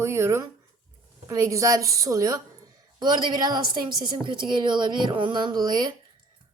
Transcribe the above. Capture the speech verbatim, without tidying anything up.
Koyuyorum ve güzel bir süs oluyor. Bu arada biraz hastayım, sesim kötü geliyor olabilir, ondan dolayı.